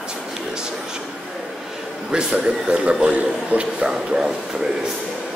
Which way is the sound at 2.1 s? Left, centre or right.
Right.